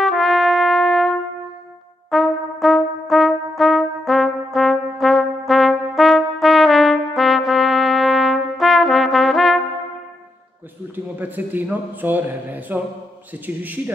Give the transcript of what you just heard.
Quest'ultimo pezzettino, so, re, re, so, se ci riuscite.